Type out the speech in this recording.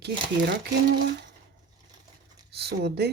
Кефіра кинула, соди.